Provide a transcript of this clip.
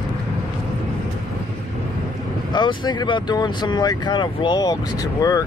I was thinking about doing some like kind of vlogs to work.